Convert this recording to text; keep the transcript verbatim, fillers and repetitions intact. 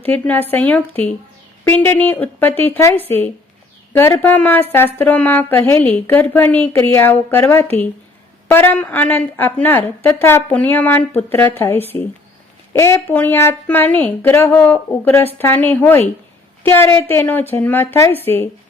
રુધિરના સંયોગથી પિંડની ઉત્પત્તિ થાય છે. ગર્ભમાં શાસ્ત્રોમાં કહેલી ગર્ભની ક્રિયાઓ કરવાથી પરમ આનંદ આપનાર તથા પુણ્યવાન પુત્ર થાય છે. એ પુણ્યાત્માને ગ્રહો ઉગ્ર સ્થાને હોય ત્યારે તેનો જન્મ થાય છે.